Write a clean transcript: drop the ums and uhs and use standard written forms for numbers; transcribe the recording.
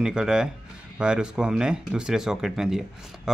निकल रहा है वायर, उसको हमने दूसरे सॉकेट में दिया।